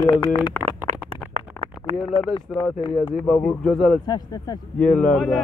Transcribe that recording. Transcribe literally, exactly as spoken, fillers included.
Eləyəcəyik. Bu yerlərdə istirahət eləyəcəyik. Bax bu gözəl yerlərdə.